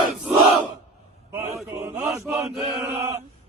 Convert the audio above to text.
Слава! Батько наш Бандера!